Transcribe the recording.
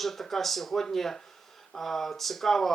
Така сьогодні цікава.